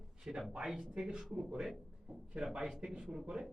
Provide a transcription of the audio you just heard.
সেটা 22 থেকে শুরু করে।